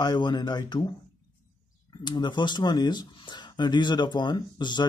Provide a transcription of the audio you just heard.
I1 and I2. The first one is dz upon z.